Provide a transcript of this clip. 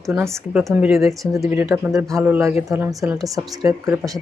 আজকে প্রথম ভিডিও দেখছেন, যদি ভিডিওটা আপনাদের ভালো লাগে তাহলে আমার চ্যানেলটা সাবস্ক্রাইব করে পাশে।